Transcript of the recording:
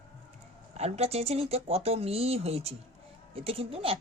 আলুটা চেঁচে নিতে কত মিহি হয়েছে, এতে কিন্তু এক।